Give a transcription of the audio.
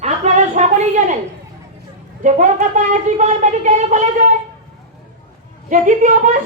আপনারা সকলেই জানেন যে কলকাতা আরজিকর মেডিকেল কলেজে যে দ্বিতীয়।